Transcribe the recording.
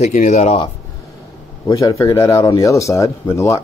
Take any of that off. Wish I'd figured that out on the other side. Been a lot.